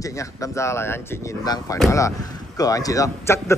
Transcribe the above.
Chị nha, đâm ra là anh chị nhìn đang phải nói là cửa anh chị không chắc.